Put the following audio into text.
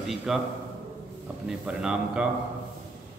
का, अपने परिणाम का।